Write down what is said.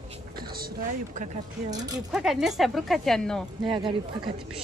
Хушра юбка кати. Юбка кати нест, брюк кати но. Не, агар юбка кати.